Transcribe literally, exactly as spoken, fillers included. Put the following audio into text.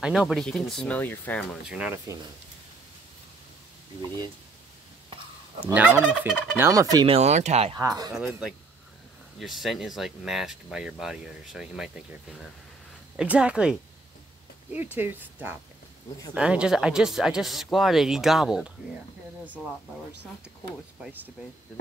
I know, but he, he can smell your pheromones. You're not a female. You idiot. Now I'm a female. Now I'm a female, aren't I? Ha. Although, like, your scent is like masked by your body odor, so he might think you're a female. Exactly. You two stop it. Look how I just, I just, I just squatted. He gobbled. Yeah, it is a lot lower. It's not the coolest place to be.